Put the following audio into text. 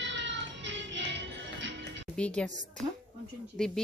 Biggest. The